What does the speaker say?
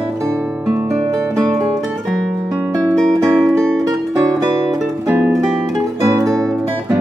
(no speech)